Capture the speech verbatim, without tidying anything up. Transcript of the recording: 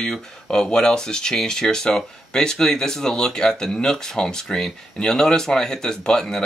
You uh, what else has changed here. So basically this is a look at the Nook's home screen, and you'll notice when I hit this button that